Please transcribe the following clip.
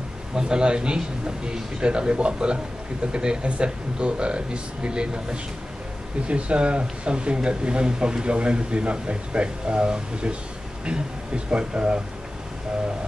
Masalah ini, tapi kita tak boleh buat apa lah. Kita kena accept untuk this delay match. This is something that even probably the organizers did not expect. This is quite.